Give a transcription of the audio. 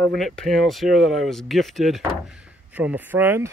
Carbonate panels here that I was gifted from a friend.